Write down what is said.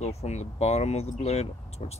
Go from the bottom of the blade towards